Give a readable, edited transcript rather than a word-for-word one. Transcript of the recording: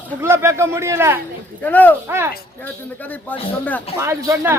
புள்ள பெக்க முடியல. ஏனோ நேற்று இந்த கதை பாதி சொன்னேன். பாதி சொன்ன.